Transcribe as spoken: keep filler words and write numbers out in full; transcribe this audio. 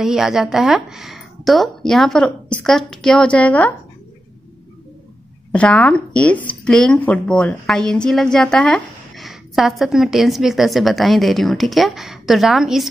ही आ जाता है। तो यहाँ पर इसका क्या हो जाएगा, Ram is playing football, I N G लग जाता है। साथ साथ मैं टेंस भी एक तरह से बता ही दे रही हूँ, ठीक है। तो राम इज।